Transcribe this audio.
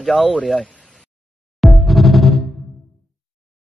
جا ہو رہیا اے۔